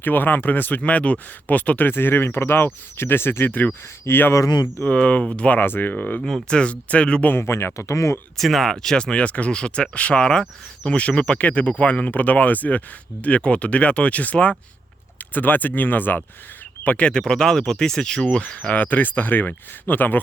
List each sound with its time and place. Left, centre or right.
0.0 s speech: left
3.4 s speech: left
4.1 s speech: left
4.9 s speech: left
5.5 s speech: left
5.9 s speech: left
6.2 s speech: centre
7.3 s speech: left
8.4 s speech: centre
9.0 s speech: centre
17.1 s speech: centre
18.7 s speech: left